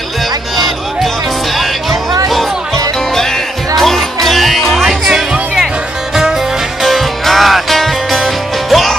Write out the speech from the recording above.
I can't see shit.